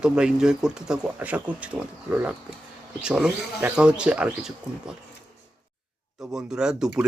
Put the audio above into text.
তোমরা এনজয় করতে থাকো, আশা করছি তোমাদের ভালো লাগবে। তো চলো, দেখা হচ্ছে আর কিছুক্ষণ পর। তো বন্ধুরা, দুপুরে।